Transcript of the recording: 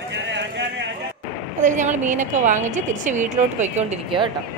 അത് കഴിഞ്ഞ് ഞങ്ങൾ മീനൊക്കെ വാങ്ങിച്ച് തിരിച്ച് വീട്ടിലോട്ട് പോയിക്കൊണ്ടിരിക്കുക കേട്ടോ.